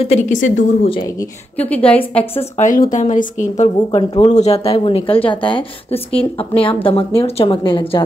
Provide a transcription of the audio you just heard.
तरीके से दूर हो जाएगी। क्योंकि guys access oil होता है हमारी स्किन पर, वो कंट्रोल हो जाता है, वो निकल जाता है, तो स्किन अपने आप दमकने और चमकने लग जाती है।